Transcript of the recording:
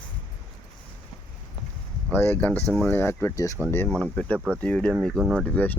అలాగే గంట సింబల్ని యాక్టివేట్ చేసుకోండి. మనం పెట్టే ప్రతి వీడియో మీకు నోటిఫికేషన్.